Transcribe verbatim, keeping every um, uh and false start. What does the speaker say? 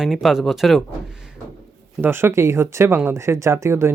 হয়নি পাঁচ বছরেও। দর্শক, এই হচ্ছে বাংলাদেশের জাতীয় দৈনিক।